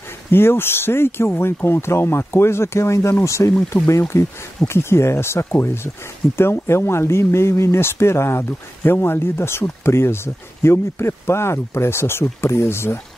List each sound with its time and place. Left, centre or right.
0.3 s speech: left